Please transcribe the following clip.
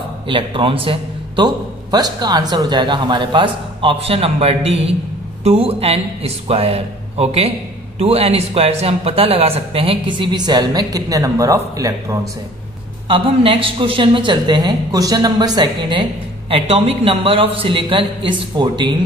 Electrons है। तो first का आंसर हो जाएगा हमारे पास option number D, 2n square। Okay, 2n square से हम पता लगा सकते हैं किसी भी सेल में कितने number of electrons है। अब हम नेक्स्ट क्वेश्चन में चलते हैं। Question number second है, atomic number of silicon is 14।